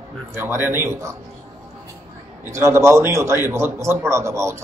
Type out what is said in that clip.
जो हमारे यहाँ नहीं होता, इतना दबाव नहीं होता। ये बहुत बहुत बड़ा दबाव था।